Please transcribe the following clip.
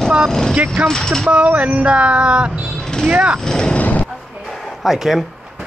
Up, get comfortable, and yeah. Okay. Hi, Kim.